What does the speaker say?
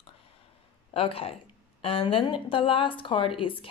Okay, and then the last card is